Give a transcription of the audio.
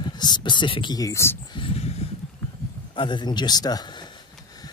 Specific use other than just a